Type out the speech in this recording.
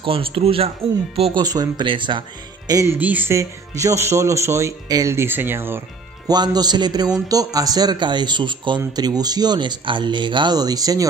Construya un poco su empresa. Él dice: yo solo soy el diseñador. Cuando se le preguntó acerca de sus contribuciones al legado diseño